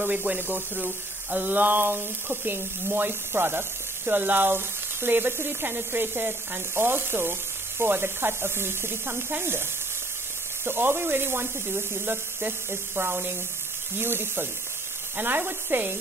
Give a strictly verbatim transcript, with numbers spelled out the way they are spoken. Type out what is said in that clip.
We're going to go through a long cooking moist product to allow flavor to be penetrated and also for the cut of meat to become tender. So all we really want to do, if you look, this is browning beautifully. And I would say